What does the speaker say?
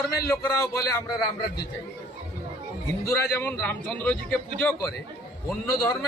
ধর্মের লোকেরাও বলে আমরা রামরাজ্য চাই। হিন্দুরা যেমন রামচন্দ্রজিকে পুজো করে, অন্য ধর্মের।